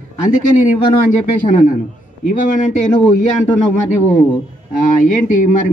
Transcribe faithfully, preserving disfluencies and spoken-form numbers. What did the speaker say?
అందుకే నేను ఇవ్వను అని చెప్పేసి అని అన్నాను. ఇవ్వమనంటే నువ్వు ఇయ్య అంటున్నావు, మరి నువ్వు ఏంటి మరి?